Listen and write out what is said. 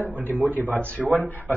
Und die Motivation, was